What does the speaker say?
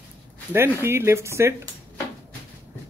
Then he lifts it.